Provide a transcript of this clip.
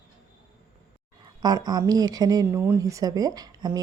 আর আমি এখানে নুন হিসাবে আমি